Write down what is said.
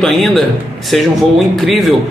Ainda, seja um voo incrível.